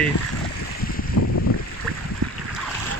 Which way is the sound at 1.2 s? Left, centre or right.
Left.